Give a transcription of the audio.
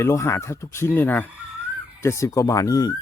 โลหะแทบทุกชิ้นเลยนะ70กว่าบาทนี่